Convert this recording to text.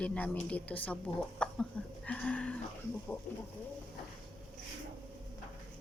Din namin dito sa buho. Buho, buho.